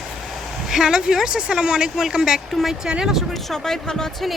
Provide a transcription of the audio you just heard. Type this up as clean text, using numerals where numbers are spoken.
Hello viewers, আসসালামু আলাইকুম, welcome back to my channel. আশা করি সবাই ভালো আছেন।